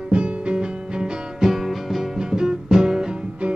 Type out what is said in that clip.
(no speech)